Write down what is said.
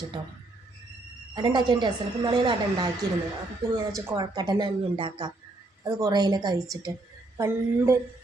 കേട്ടോ. അട ഉണ്ടാക്കിയാൽ രസമാണ്. അപ്പം നാളെ ഞാൻ അട ഉണ്ടാക്കിയിരുന്നു. അപ്പോൾ പിന്നെ ഞാൻ വെച്ചാൽ കുഴക്കട്ട തന്നെ ഉണ്ടാക്കാം. അത് കുറേ കഴിച്ചിട്ട് പണ്ട്.